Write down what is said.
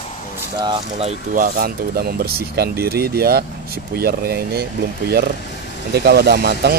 Udah mulai tua kan tuh, udah membersihkan diri dia. Si puyernya ini belum puyer. Nanti kalau udah matang